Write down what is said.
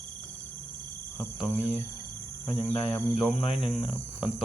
ครับตรงนี้ก็ยังได้ครับมีล้มน้อยหนึ่งนะครับฝนตก